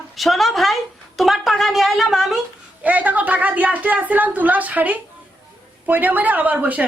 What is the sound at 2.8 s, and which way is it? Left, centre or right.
A woman's voice, centre.